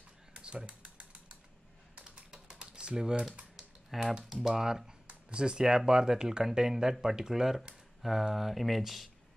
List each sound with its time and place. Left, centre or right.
0.3 s typing: right
4.2 s speech: centre
5.0 s a sound: right
5.9 s speech: centre